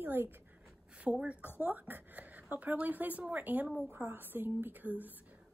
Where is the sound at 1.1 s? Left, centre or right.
Centre.